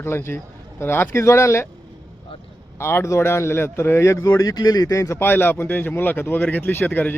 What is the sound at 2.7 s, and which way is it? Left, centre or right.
Speech, left.